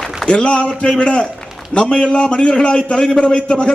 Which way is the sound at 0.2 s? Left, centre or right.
Left.